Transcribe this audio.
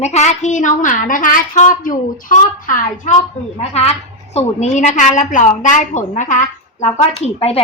นะคะ ที่น้องหมานะคะ ชอบอยู่ชอบถ่ายชอบอึนะคะ สูตรนี้นะคะรับรองได้ผลนะคะ เราก็ฉีดไปแบบ